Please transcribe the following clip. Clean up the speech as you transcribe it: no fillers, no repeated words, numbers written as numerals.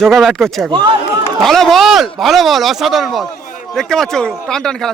Joker bat করছে এখন। ভালো বল, ভালো বল, অসাধারণ বল, দেখতে পাচ্ছ টান টান খেলা।